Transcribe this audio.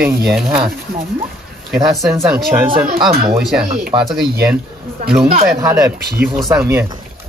点盐哈，给他身上全身按摩一下，把这个盐融在他的皮肤上面。